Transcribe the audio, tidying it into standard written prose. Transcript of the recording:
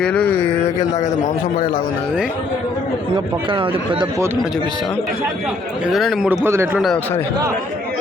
వేలు 20 కేలు దాకా అయితే మాంసం పడేలాగా ఉంది అది. ఇంకా పక్కన అయితే పెద్ద పోతున్నా చూపిస్తా. ఇది చూడండి, మూడు పోతులు ఎట్లున్నాయి ఒకసారి.